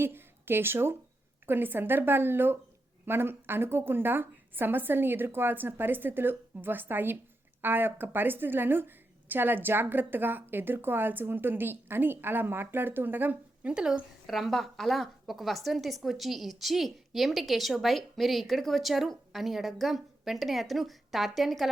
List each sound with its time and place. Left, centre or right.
0.0 s a woman's voice: right
13.7 s speech: centre
14.3 s a woman's voice: centre